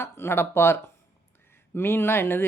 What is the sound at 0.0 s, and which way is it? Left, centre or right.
Speech, left.